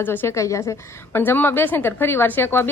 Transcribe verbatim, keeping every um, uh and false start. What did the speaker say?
જો શેકાઈ જશે, પણ જમવા બેસે ને ત્યારે ફરી વાર શેકવા.